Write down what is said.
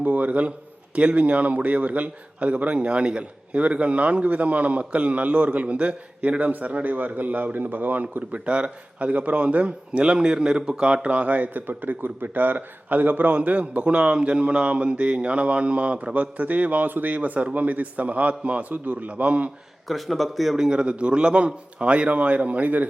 விரும்புபவர்கள், கேள்வி ஞானம் உடையவர்கள், அதுக்கப்புறம் ஞானிகள். இவர்கள் நான்கு விதமான மக்கள் நல்லோர்கள் வந்து என்னிடம் சரணடைவார்கள் அப்படின்னு பகவான் குறிப்பிட்டார். அதுக்கப்புறம் வந்து நிலம், நீர், நெருப்பு, காற்று, ஆகாயத்தை பற்றி குறிப்பிட்டார். அதுக்கப்புறம் வந்து பகுனாம் ஜன்மனாம் வந்தே ஞானவான்மா பிரபத்ததே வாசுதேவ சர்வமிதிஸ்த மகாத்மா துர்லபம். கிருஷ்ண பக்தி அப்படிங்கிறது துர்லபம். ஆயிரம் ஆயிரம் மனிதர்கள்.